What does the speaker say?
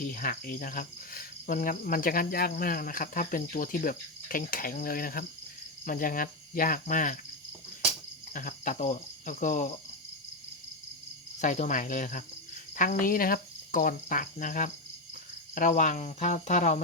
หักอีกนะครับ มันจะงัดยากมากนะครับ ถ้าเป็นตัวที่แบบแข็งๆเลยนะครับ มันจะงัดยากมาก นะครับ ตัดออกแล้วก็ ใส่ตัวใหม่เลยนะครับ ทั้งนี้นะครับก่อนตัดนะครับ ระวังถ้าเรา